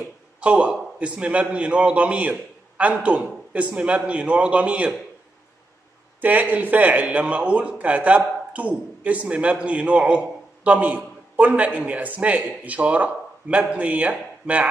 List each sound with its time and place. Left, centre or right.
0.4 s a man's voice: centre
6.2 s a man's voice: right